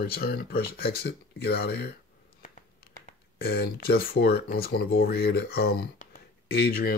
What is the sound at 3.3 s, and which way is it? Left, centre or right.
Speech, left.